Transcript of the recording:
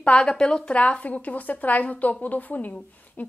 Paga pelo tráfego que você traz no topo do funil.